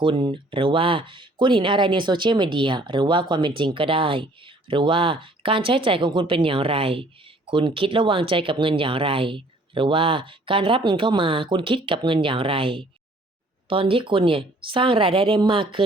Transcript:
คุณหรือว่าคุณเห็นอะไรในโซเชียลมีเดียหรือว่าความเป็นจริงก็ได้ หรือว่าการใช้จ่ายของคุณเป็นอย่างไร คุณคิดและวางใจกับเงินอย่างไร หรือว่าการรับเงินเข้ามาคุณคิดกับเงินอย่างไร ตอนที่คุณเนี่ยสร้างรายได้ได้มากขึ้น